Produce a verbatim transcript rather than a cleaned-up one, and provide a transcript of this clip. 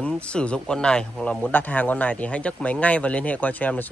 Sử dụng con này hoặc là muốn đặt hàng con này thì hãy nhấc máy ngay và liên hệ qua cho em.